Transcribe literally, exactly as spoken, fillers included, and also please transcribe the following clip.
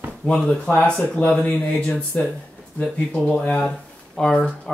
One of the classic leavening agents that, that people will add are,